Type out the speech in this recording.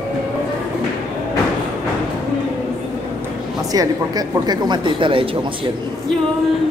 Maciel, ¿y por qué cometiste el hecho, Maciel? Yo.